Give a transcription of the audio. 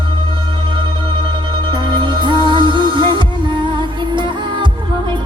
ใส่ทานแท่นากินน้ำหอย